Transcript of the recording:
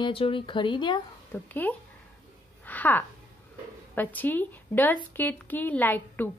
ચણિયાચોળી ખરીદ્યા? તો કે હા. પછી, Does Ketki like to